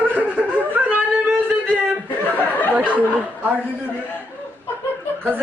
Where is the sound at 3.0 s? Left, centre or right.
Right.